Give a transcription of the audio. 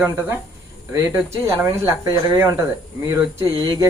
ఉంటుంది. రేట్ వచ్చి 80 నుంచి 1,20,000 ఉంటుంది. మీరు వచ్చి ఏ గేట్.